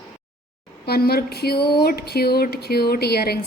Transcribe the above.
One more cute cute cute earrings.